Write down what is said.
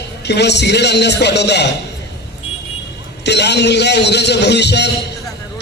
किंवा सिगरेट आणण्यास पाठवता, ते लहान मुलगा उद्याच्या भविष्यात.